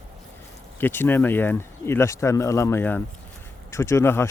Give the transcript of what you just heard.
Geçinemeyen, ilaçlarını alamayan, çocuğuna